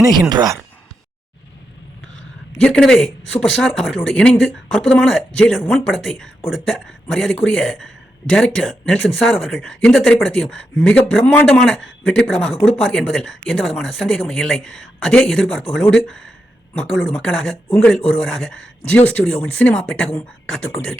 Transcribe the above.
இணைகின்றார். ஏற்கனவே super star அவர்களோடு இணைந்து அற்புதமான ஜெயிலர் 1 படத்தை கொடுத்த மரியாதைக்குரிய director Nelson sir அவர்கள் இந்த திரைப்படத்தையும் மிக பிரம்மாண்டமான வெற்றி படமாக கொடுப்பார் என்பதில் எந்த விதமான சந்தேகமும் இல்லை. அதே எதிர்பார்ப்புகளோடு மக்களோடு மக்களாக உங்களில் ஒருவராக ஜியோ ஸ்டுடியோவின் சினிமா பெட்டகமும் காத்துக் கொண்டிருக்கிறது.